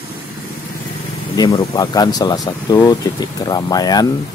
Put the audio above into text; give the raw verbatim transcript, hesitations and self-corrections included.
Ini merupakan salah satu titik keramaian.